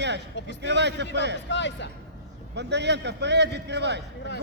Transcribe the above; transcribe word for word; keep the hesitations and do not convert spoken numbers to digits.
М'яч. Відкривайся вперед. Опускайся. Бондаренко, вперед відкривайся.